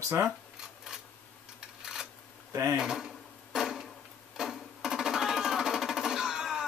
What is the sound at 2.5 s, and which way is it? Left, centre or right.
Speech, right.